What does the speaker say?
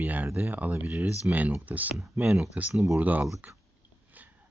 Bir yerde alabiliriz M noktasını. M noktasını burada aldık.